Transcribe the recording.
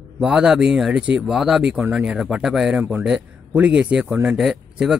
வாதாபியையும் அழித்து வாதாபி கொண்டான் என்ற பட்டப்பெயரும் கொண்டு புலிகேசியை கொண்டுட்டு சிவ.